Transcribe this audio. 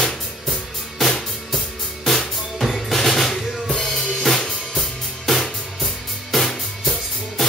Oh, we could be heroes just for